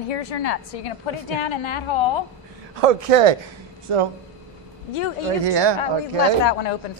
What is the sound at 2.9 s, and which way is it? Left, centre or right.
Speech, right.